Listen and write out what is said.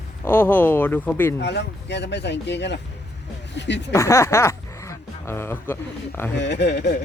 โอ้โห ดูเขาบิน แล้วแกจะไม่ใส่กางเกงกันเหรอ เออก็